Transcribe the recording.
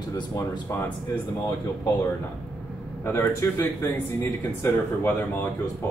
To this one response, is the molecule polar or not? Now there are two big things you need to consider for whether a molecule is polar.